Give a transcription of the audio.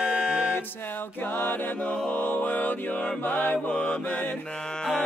Will you tell God and the whole world you're my woman?